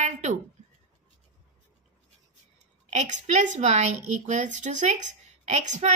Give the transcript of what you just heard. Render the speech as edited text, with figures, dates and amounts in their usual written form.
And 2. X plus y equals to 6, x